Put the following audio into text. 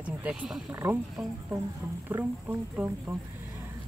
Teksta. Rum, pum, pum, pum, prum, pum, pum, pum.